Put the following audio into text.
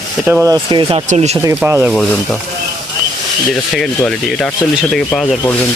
এটার বাজার আজকে গেছে 4800 থেকে 5000 পর্যন্ত, যেটা সেকেন্ড কোয়ালিটি, এটা 4800 থেকে 5000 পর্যন্ত।